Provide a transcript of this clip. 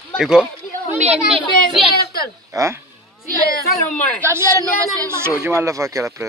I ko? Ha? So, jumaa lafita ke la president?